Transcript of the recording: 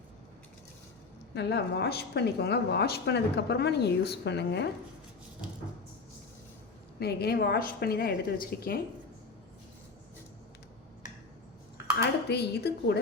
நல்லா வாஷ் பண்ணிக்கோங்க. வாஷ் பண்ணதுக்கப்புறமா நீங்கள் யூஸ் பண்ணுங்கள். நான் ஏற்கனவே வாஷ் பண்ணி தான் எடுத்து வச்சுருக்கேன். அடுத்து இது கூட